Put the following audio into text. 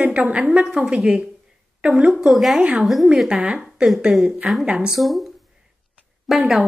Trong ánh mắt Phong Phi Duyệt, trong lúc cô gái hào hứng miêu tả, từ từ ảm đạm xuống. Ban đầu.